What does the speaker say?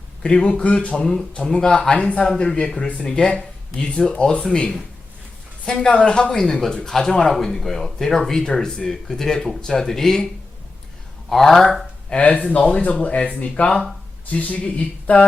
그리고 그 전문가 아닌 사람들을 위해 글을 쓰는 게 is assuming, 생각을 하고 있는 거죠. 가정을 하고 있는 거예요. Their readers, 그들의 독자들이 are as knowledgeable as니까 지식이 있다.